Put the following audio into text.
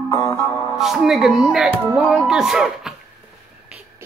This nigga neck long as.